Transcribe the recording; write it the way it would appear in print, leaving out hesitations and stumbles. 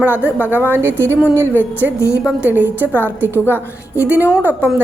നമ്മളത് ഭഗവാന്റെ തിരുമുന്നിൽ വെച്ച് ദീപം തെളിയിച്ച് പ്രാർത്ഥിക്കുക. ഇതിനോടൊപ്പം.